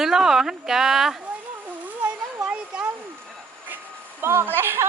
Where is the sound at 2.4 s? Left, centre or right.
Centre.